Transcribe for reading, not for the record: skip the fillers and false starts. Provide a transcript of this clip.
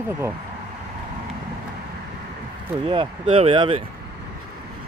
So yeah, there we have it.